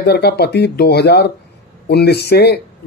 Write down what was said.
हैदर का पति 2019 से।